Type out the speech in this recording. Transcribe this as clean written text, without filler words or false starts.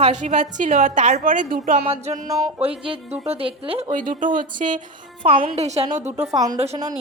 হাসি পাচ্ছিল। আর তারপরে দুটো আমার জন্য, ওই যে দুটো দেখলে, ওই দুটো হচ্ছে ফাউন্ডেশন, ও দুটো ফাউন্ডেশনও।